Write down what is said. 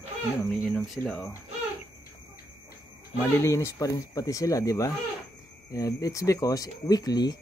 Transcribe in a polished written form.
Ayun, umiinom sila, oh. Malilinis pa rin pati sila, di ba? It's because weekly.